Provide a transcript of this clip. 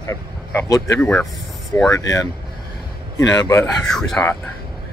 I've looked everywhere for it, and you know, but it's hot.